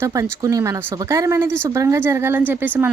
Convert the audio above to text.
పంచుకుని మన శుభకార్యం అనేది శుభ్రంగా జరగాలని చెప్పేసి మనం.